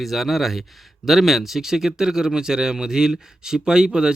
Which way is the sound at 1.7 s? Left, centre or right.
Centre.